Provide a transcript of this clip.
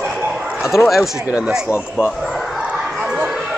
I don't know what else has been in this vlog, but.